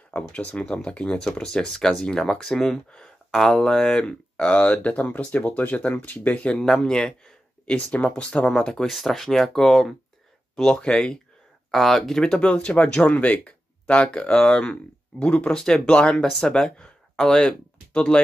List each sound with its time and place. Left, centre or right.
0.1 s speech: left
4.5 s speech: left
6.5 s speech: centre
8.8 s speech: centre
12.2 s speech: centre
14.3 s speech: centre